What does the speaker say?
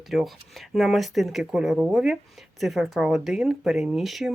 Трьох. Намистинки кольорові, циферка 1, переміщуємо.